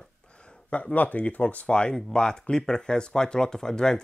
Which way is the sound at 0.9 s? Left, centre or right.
Left.